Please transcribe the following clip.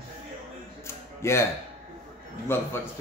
Yeah. You motherfuckers.